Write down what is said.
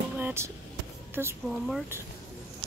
At this Walmart.